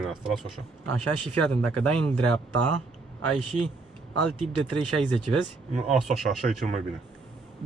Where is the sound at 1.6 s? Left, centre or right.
Right.